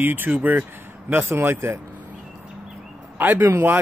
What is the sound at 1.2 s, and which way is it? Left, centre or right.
Speech, right.